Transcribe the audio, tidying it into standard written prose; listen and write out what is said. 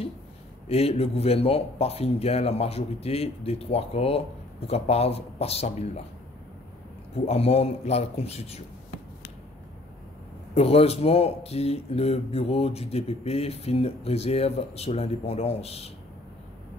E le gouvernman pa finn gagn lamazorite de trwa kar pou kapav pas sa bil la, pou amann lakonstitision. Erezman ki le biro du DPP finn prezerv so lindepandans.